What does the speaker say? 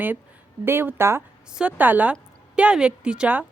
देवता स्वतःला त्या व्यक्तीच्या.